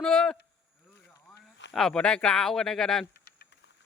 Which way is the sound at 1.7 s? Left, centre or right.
Centre.